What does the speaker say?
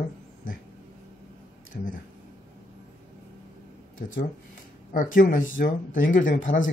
네, 됩니다. 됐죠? 아, 기억나시죠? 일단 연결되면 파란색.